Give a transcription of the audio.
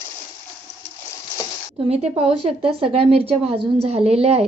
तुम्ही ते पाहू शकता, सगळ्या मिरच्या भाजून झालेल्या आहेत.